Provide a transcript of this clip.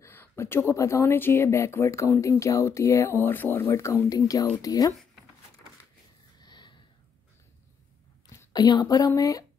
बच्चों को पता होना चाहिए बैकवर्ड काउंटिंग क्या होती है और फॉरवर्ड काउंटिंग क्या होती है। यहाँ पर हमें